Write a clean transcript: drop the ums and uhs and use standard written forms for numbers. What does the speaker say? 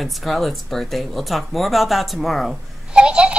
And Scarlett's birthday. We'll talk more about that tomorrow. So we just